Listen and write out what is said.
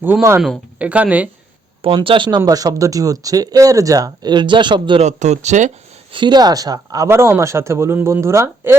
ঘুমানো। এখানে 50 নম্বর শব্দটি হচ্ছে এরজা। এরজা শব্দের অর্থ হচ্ছে ফিরে আসা। আবারও আমার সাথে বলুন বন্ধুরা,